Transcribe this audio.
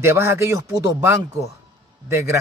Te vas a aquellos putos bancos, desgraciado.